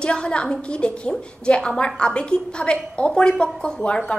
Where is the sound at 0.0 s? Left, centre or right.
Centre.